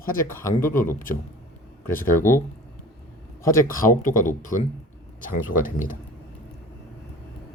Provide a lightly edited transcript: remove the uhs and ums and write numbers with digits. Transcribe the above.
화재 강도도 높죠. 그래서 결국 화재 가혹도가 높은 장소가 됩니다.